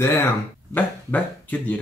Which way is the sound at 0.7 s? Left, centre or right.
Centre.